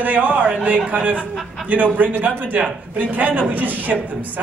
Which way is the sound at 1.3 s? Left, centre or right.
Centre.